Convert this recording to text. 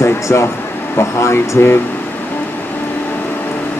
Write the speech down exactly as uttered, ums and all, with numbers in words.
Takes off behind him.